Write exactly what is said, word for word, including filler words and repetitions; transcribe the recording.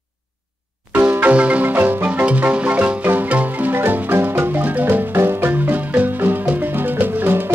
(no speech)